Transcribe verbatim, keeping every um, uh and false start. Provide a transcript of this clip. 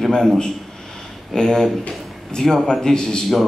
Ε, δύο απαντήσεις, Γιώργο.